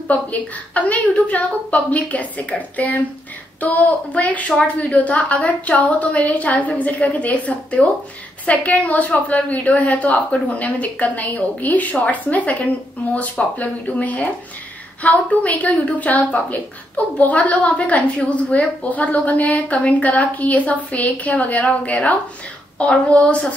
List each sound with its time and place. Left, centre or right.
0.1 s a woman's voice: left